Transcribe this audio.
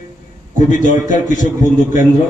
খুবই দরকার কৃষক বন্ধু কেন্দ্র।